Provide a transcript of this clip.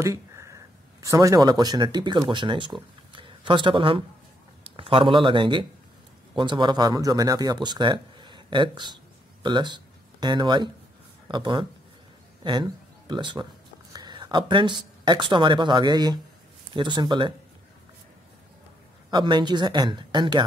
ही समझने वाला क्वेश्चन है, टिपिकल क्वेश्चन है इसको। First of all हम फार्मूला लगाएंगे, कौन सा वाला फार्मूला जो मैंने अभी आपको सिखाया, x plus n y upon n plus 1। अब फ्रेंड्स x तो हमारे पास आ गया, ये तो सिंपल है। अब मेन चीज़ है n, n क्या।